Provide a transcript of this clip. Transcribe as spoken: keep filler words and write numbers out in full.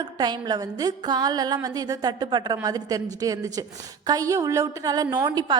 டைமில் வந்து காலெல்லாம் வந்து ஏதோ தட்டுப்படுற மாதிரி தெரிஞ்சுட்டே இருந்துச்சு. கையை உள்ளே விட்டு நல்லா நோண்டி.